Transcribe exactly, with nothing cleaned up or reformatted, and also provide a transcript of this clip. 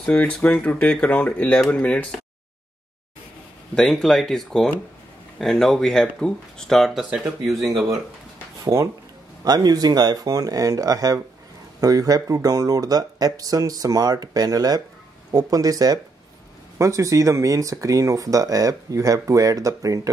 So it's going to take around eleven minutes. The ink light is gone, and now we have to start the setup using our phone. I'm using iPhone, and I have now you have to download the Epson Smart Panel app. Open this app. Once you see the main screen of the app, you have to add the printer.